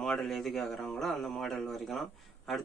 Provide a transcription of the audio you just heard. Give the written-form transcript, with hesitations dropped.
Model எது கேட்குறாங்களோ அந்த மாடல் வரைக்கலாம். அடுத்து.